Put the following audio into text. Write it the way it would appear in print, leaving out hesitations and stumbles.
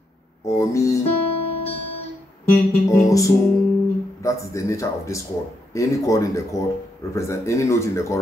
Or mi or so. That is the nature of this chord. Any chord in the chord represent any note in the chord.